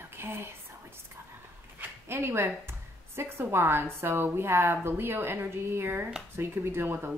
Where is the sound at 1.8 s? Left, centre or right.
Right.